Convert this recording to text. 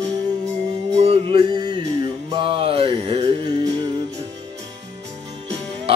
Would leave my head.